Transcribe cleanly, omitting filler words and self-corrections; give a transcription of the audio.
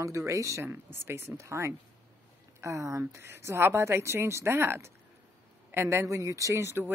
duration in space and time. So how about I change that? And then when you change the